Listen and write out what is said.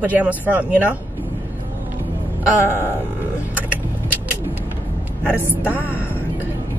Pajamas from, you know? Out of stock.